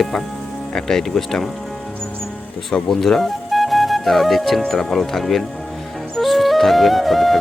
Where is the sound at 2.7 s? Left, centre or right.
Centre.